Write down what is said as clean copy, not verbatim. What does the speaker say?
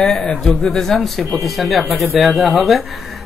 যোগ দিতে চান সেই প্রতিষ্ঠানটি আপনাকে দেওয়া হবে।